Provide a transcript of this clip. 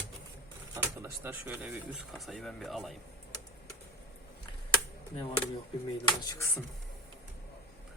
Arkadaşlar, şöyle bir üst kasayı ben bir alayım. Ne var ne yok bir meydana çıksın.